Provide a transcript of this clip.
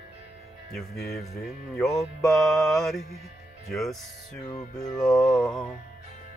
You've given your body just to belong.